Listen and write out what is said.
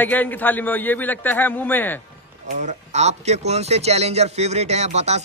गया इनकी थाली में, ये भी लगता है मुंह में है। और आपके कौन से चैलेंजर फेवरेट हैं, आप बता।